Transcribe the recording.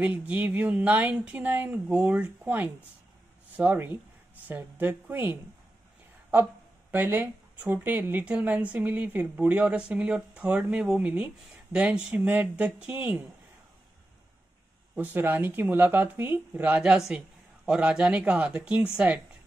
Will give you 99 gold coins. Sorry, said the queen. अब पहले छोटे लिटिल man से मिली, फिर बूढ़ी औरत से मिली और थर्ड में वो मिली। Then she met the king. उस रानी की मुलाकात हुई राजा से और राजा ने कहा, the king said.